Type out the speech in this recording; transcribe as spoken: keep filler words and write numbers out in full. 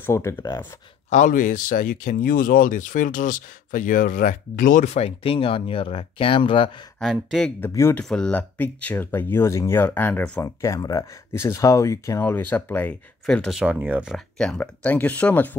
Photograph. Always uh, you can use all these filters for your uh, glorifying thing on your uh, camera and take the beautiful uh, pictures by using your Android phone camera. This is how you can always apply filters on your uh, camera. Thank you so much.